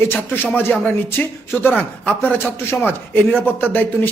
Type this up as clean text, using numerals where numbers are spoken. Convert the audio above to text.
এই ছাত্র সমাজে আমরা নিচ্ছি। সুতরাং আপনারা ছাত্র সমাজ এই নিরাপত্তার দায়িত্ব।